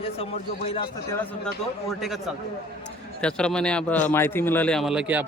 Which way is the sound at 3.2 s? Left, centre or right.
Centre.